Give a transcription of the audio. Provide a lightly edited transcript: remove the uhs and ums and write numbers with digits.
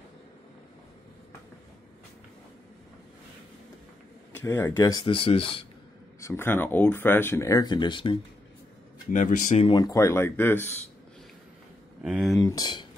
Okay, I guess this is some kind of old-fashioned air conditioning. Never seen one quite like this. And